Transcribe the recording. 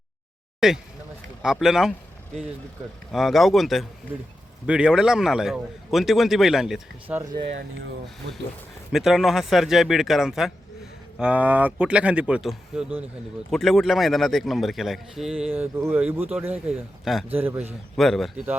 आपलं नाव? तेजस बिक्कड. गाव कोणतं? बीड. बीड. एवढ्या लांब आलाय? हो. कोणती कोणती बैल आणलीत? सरजय आणि ह्यो मुतू. मित्रांनो, हा सर्जा बीडकरांचा. कुठल्या खांदी पळतो? ह्यो दोन्ही खांदी पोहतो. कुठल्या कुठल्या मैदानात एक नंबर केलाय? हे इबुतवाडी आहे का? हां. झरे पैसे. बरं बरं. तिथं.